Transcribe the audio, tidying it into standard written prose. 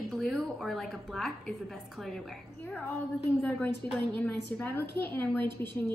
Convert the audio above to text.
Blue or like a black is the best color to wear. Here are all the things that are going to be going in my survival kit, and I'm going to be showing you